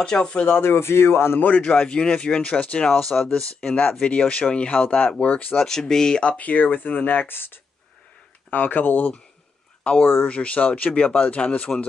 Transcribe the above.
Watch out for the other review on the Motordrive unit if you're interested. I also have this in that video showing you how that works. That should be up here within the next couple hours or so. It should be up by the time this one's